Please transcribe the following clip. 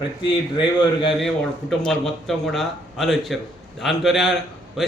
ప్రతి డ్రైవర్ కానీ వాళ్ళ కుటుంబాలు మొత్తం కూడా ఆలోచించారు. దాంతోనే.